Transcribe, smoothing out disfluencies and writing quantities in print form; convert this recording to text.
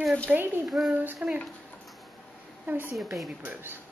Your baby bruise. Come here. Let me see your baby bruise.